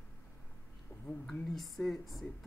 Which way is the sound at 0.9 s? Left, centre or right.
Left.